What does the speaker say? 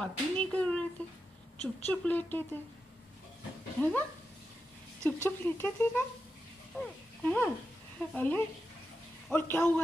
बात ही नहीं कर रहे थे, चुप चुप लेटे थे, है ना? चुप चुप लेटे थे ना? हाँ, अरे और क्या हुआ?